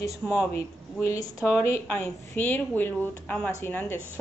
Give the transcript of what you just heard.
This movie will story and fear will look amazing and.